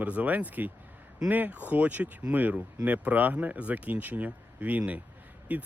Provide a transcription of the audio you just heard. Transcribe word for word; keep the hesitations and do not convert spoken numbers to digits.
Зеленський не хоче миру, не прагне закінчення війни. І